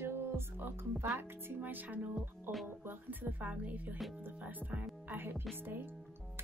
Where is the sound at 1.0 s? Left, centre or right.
Right.